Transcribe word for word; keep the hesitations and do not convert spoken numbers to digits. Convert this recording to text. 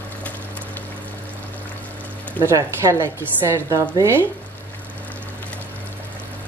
Bira kelekî ser da bê.